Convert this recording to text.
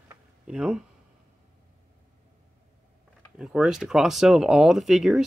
You know. And of course, the cross-sell of all the figures.